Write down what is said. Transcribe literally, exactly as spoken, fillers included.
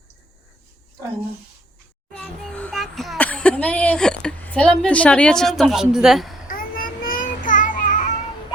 Aynen. Hemen ye. Selam ver. Dışarıya çıktım şimdi de.